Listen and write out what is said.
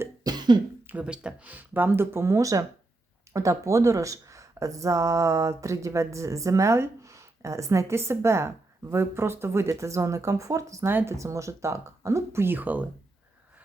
Вибачте, вам допоможе ота подорож за 3-9 земель знайти себе. Ви просто вийдете з зони комфорту, знаєте, це може так. А ну, поїхали.